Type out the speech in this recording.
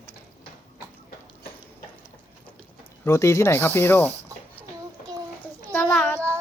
โรตีที่ไหนครับพี่โร่ ตลาด